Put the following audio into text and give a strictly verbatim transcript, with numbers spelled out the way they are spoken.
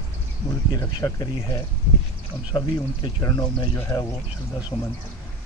मुल्क की रक्षा करी है। हम सभी उनके चरणों में जो है वो श्रद्धा सुमन।